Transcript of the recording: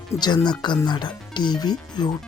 Jana Kannada TV.